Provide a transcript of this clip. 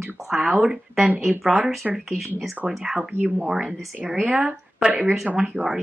To cloud, then a broader certification is going to help you more in this area. But if you're someone who already